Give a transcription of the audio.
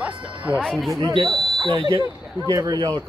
Yes, he gave her a yellow.